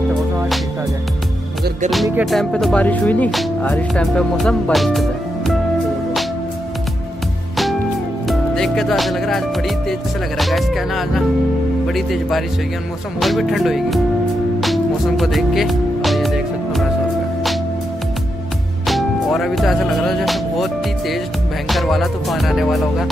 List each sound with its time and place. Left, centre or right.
2.0 s music: centre
8.3 s music: centre
18.9 s music: centre